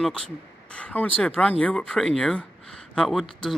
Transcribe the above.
Looks, I wouldn't say brand new, but pretty new. That wood doesn't